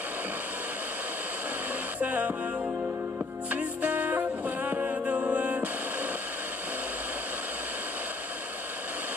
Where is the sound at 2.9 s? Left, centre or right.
Right.